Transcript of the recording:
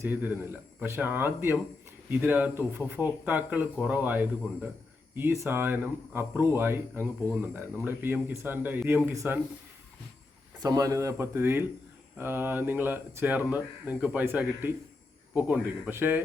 ചെയ്തിരുന്നില്ല. പക്ഷെ ആദ്യം ഇതിനകത്ത് ഉപഭോക്താക്കൾ കുറവായതുകൊണ്ട് ഈ സാധനം അപ്രൂവായി അങ്ങ് പോകുന്നുണ്ടായിരുന്നു. നമ്മുടെ PM Kisan Samman പദ്ധതിയിൽ നിങ്ങൾ ചേർന്ന് നിങ്ങൾക്ക് പൈസ കിട്ടി പൊയ്ക്കൊണ്ടിരിക്കും. പക്ഷേ